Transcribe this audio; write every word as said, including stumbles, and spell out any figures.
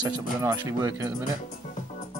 Set up, but they're not actually working at the minute.